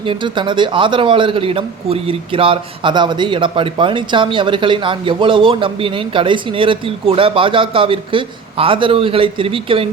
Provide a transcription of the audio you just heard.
என்று தனது ஆதரவாளர்களிடம் கூறியிருக்கிறார். அதாவது எடப்பாடி பழனிசாமி அவர்களை நான் எவ்வளவோ நம்பினேன், கடைசி நேரத்தில் கூட பாஜகவிற்கு ஆதரவுகளை தெரிவிக்க வேண்டும்.